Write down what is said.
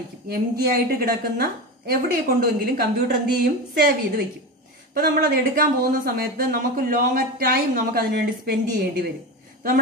Empty ആയിട്ട് കിടക്കുന്ന എവിടെ കൊണ്ടുവെങ്കിലും കമ്പ്യൂട്ടർ എന്ത് ചെയ്യും? സേവ് ചെയ്ത് വെക്കും. അപ്പൊ നമ്മളത് എടുക്കാൻ പോകുന്ന സമയത്ത് നമുക്ക് ലോങ്ങർ ടൈം നമുക്ക് അതിനുവേണ്ടി സ്പെൻഡ് ചെയ്യേണ്ടി വരും. നമ്മൾ